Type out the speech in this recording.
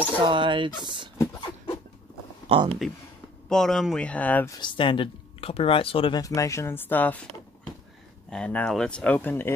Sides. On the bottom we have standard copyright sort of information and stuff. And now let's open it.